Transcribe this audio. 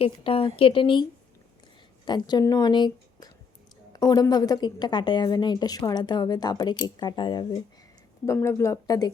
কেকটা কেটে নিই, তার জন্য অনেক ওরমভাবে তো কেকটা কাটা যাবে না, এটা সরাতে হবে, তারপরে কেক কাটা যাবে। তোমরা ব্লগটা দেখ।